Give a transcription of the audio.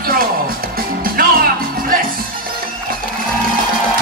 Noah Bless.